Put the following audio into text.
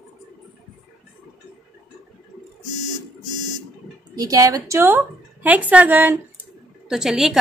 ये क्या है बच्चों? हेक्सागन। तो चलिए।